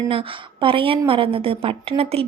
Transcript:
പറയാൻ മറന്നത് പട്ടണത്തിൽ.